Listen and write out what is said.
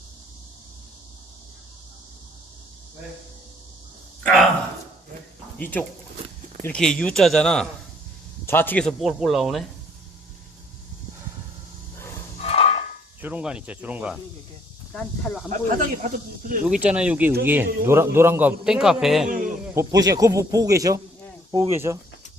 아, 이쪽 이렇게 U자잖아. 좌측에서 볼볼 나오네. 주름관 있죠, 주름관. 난 잘 안 보여. 바닥에 바닥 여기 있잖아요, 여기 노란 거 탱크 앞에 보세요. 그거 보고 계셔? 보고 계셔?